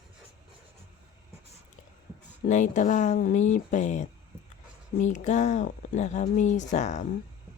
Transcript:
ในตารางมี 8 มี 9 นะคะ มี 3